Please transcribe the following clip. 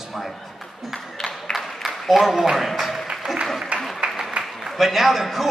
Mike. Or Warrant. But now they're cool.